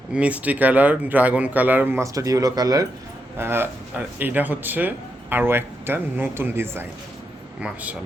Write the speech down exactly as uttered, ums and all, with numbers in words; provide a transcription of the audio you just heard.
মিষ্টি colour, dragon colour, mustard yellow colour. আর এটা হচ্ছে আরও একটা নতুন ডিজাইন, মাশাআল্লাহ।